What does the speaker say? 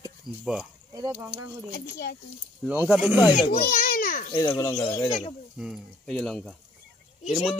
বাহ, লঙ্কা দেখবা, এই দেখো, এই দেখো লঙ্কা, দেখো, এই দেখো, এই যে লঙ্কা। এর মধ্যে।